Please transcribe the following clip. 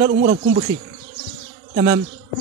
الأمور هتكون بخير. تمام.